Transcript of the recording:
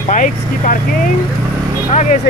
Bikes की parking आगे से।